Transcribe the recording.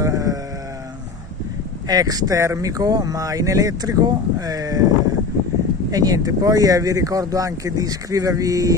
ex termico ma in elettrico. E niente, poi vi ricordo anche di iscrivervi.